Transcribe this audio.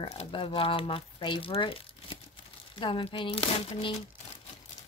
Above all, my favorite diamond painting company.